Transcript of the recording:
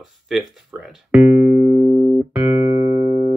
Fifth fret.